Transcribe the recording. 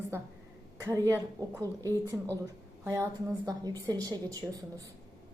Kariyer, okul, eğitim olur. Hayatınızda yükselişe geçiyorsunuz.